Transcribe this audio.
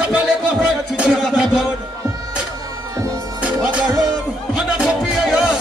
Pale kwa front, you got a gun. Bag a rum and a copy.